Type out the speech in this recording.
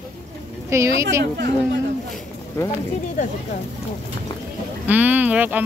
Okay, you eating? Work.